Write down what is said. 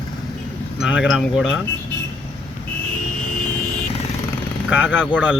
Nanakramguda, Kakaguda.